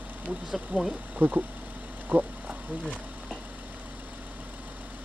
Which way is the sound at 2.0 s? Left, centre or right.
Right.